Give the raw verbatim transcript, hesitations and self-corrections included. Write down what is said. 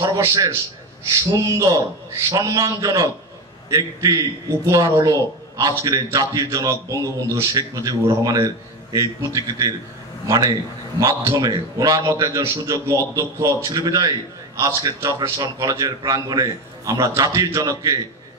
সর্বশেষ সুন্দর সম্মানজনক একটি উপহার হলো আজকের এই জাতির জনক বঙ্গবন্ধু শেখ মুজিবুর রহমানের এই প্রতিকৃতির মানে মাধ্যমে ওনার মতো একজন সুযোগ্য অধ্যক্ষ ছিল বিদায় আজকের চরফ্যাশন কলেজের প্রাঙ্গণে আমরা জাতির জনককে।